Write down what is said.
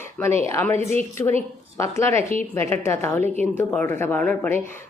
মানে আমরা যদি একটুখানি পাতলা রাখি ব্যাটারটা, তাহলে কিন্তু পরোটাটা বানানোর পরে